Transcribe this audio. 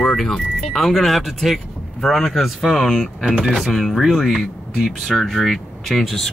We're already home. I'm gonna have to take Veronica's phone and do some really deep surgery, change the